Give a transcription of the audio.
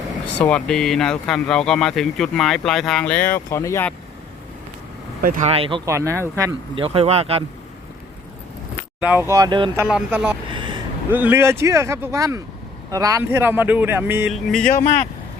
สวัสดีนะทุกท่านเราก็มาถึงจุดหมายปลายทางแล้ว ขออนุญาต ไปถ่ายเขาก่อนนะทุกท่าน เดี๋ยวค่อยว่ากัน เราก็เดินตลอดตลอด เรือเชื่อครับทุกท่าน ร้านที่เรามาดูเนี่ยมีเยอะมาก